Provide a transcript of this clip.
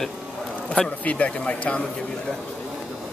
What sort of feedback did Mike Tomlin give you today?